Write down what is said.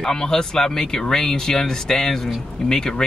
I'm a hustler, I make it rain. She understands me. You make it rain.